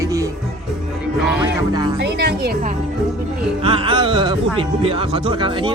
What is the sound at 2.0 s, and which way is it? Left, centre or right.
Speech, right.